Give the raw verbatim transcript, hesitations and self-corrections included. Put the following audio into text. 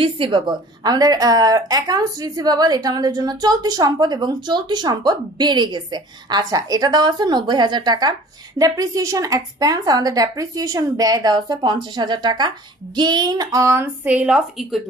Receivable, আমাদের accounts receivable, এটা আমাদের জন্য চলতি সম্পদ এবং চলতি সম্পদ বেড়ে গেছে। আচ্ছা, এটা দেওয়া আছে নব্বই হাজার টাকা। ডেপ্রিসিয়েশন এক্সপেন্স, আমাদের ডেপ্রিসিয়েশন ব্যয় দেওয়া আছে পঞ্চাশ হাজার টাকা। Gain on sale of equipment.